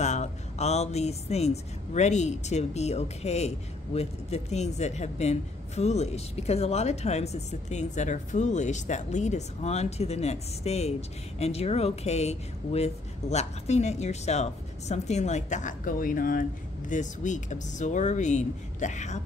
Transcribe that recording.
About all these things, ready to be okay with the things that have been foolish, because a lot of times it's the things that are foolish that lead us on to the next stage, and you're okay with laughing at yourself, something like that going on this week, absorbing the